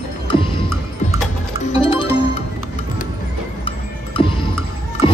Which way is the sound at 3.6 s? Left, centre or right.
Centre.